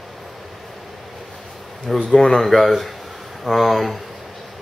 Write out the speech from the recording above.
What's going on, guys?